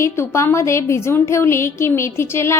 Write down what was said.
तुपामध्ये भिजवून ठेवली की मेथीचे लाडू.